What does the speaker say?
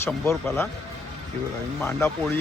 100 रुपयाला. ही बघा, ही मांडा पोळी.